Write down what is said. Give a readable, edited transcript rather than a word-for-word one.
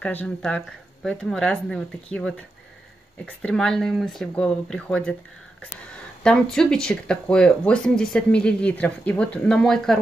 Скажем так. Поэтому разные вот такие вот экстремальные мысли в голову приходят. Там тюбичек такой 80 миллилитров. И вот на мой